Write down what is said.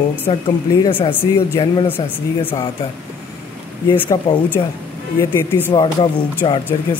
Box है, complete accessory और genuine accessory के साथ है। ये इसका पाउच है, ये 33 वाट का वूक चार्जर के।